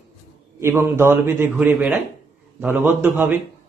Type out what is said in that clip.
এবং দল বেঁধে ঘুরে বেড়ায় দলবদ্ধভাবে।